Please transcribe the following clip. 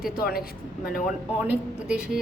তো অনেক মানে অনেক দেশেই।